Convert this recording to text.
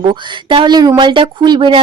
তাহলে রুমালটা খুলবে না।